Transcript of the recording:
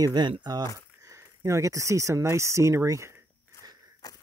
Event, you know, I get to see some nice scenery.